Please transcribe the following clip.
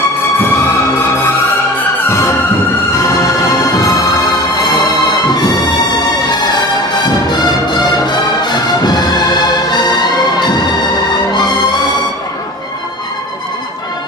(no speech)